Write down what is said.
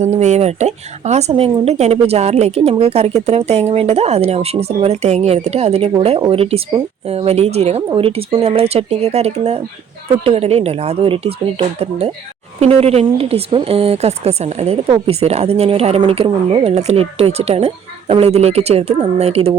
ഇതൊന്ന് വേവട്ടെ. ആ സമയം കൊണ്ട് ഞാനിപ്പോൾ ജാറിലേക്ക് നമുക്ക് കറിക്ക് എത്ര തേങ്ങ വേണ്ടത് അതിനാവശ്യത്തിന് പോലെ തേങ്ങ എടുത്തിട്ട് അതിന്റെ കൂടെ 1 ടീസ്പൂൺ വലിയ ജീരകം, 1 ടീസ്പൂൺ നമ്മൾ ചട്നിക്കൊക്കെ അരയ്ക്കുന്ന പൊട്ടുകടല ഉണ്ടല്ലോ അത് 1 ടീസ്പൂൺ ഇട്ട് കൊടുത്തിട്ടുണ്ട്. പിന്നെ ഒരു 2 ടീസ്പൂൺ കസ്കസാണ്, അതായത് പോപ്പി സീഡ്. അത് ഞാൻ ഒരു അരമണിക്കൂർ മുമ്പ് വെള്ളത്തിലിട്ട് വെച്ചിട്ടാണ് നമ്മളിതിലേക്ക് ചേർത്ത് നന്നായിട്ട് ഇത്.